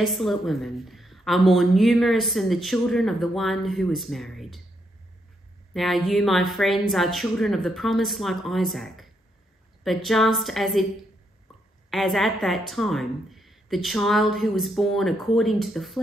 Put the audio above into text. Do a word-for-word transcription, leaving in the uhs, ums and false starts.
Desolate women are more numerous than the children of the one who is married. Now you, my friends, are children of the promise like Isaac. But just as it as at that time, the child who was born according to the flesh